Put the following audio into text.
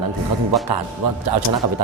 นั้นถึงเขาถึงประกาศว่าจะเอาชนะกัปตัน